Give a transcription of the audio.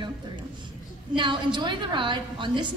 There we go. Now enjoy the ride on this.